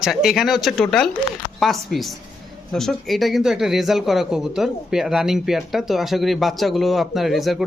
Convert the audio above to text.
আচ্ছা, এখানে হচ্ছে টোটাল 5 পিস। দর্শক, এটা কিন্তু একটা রেজাল্ট করা কবুতর, রানিং পেয়ারটা। তো আশা করি বাচ্চাগুলো আপনারা রেজাল্ট।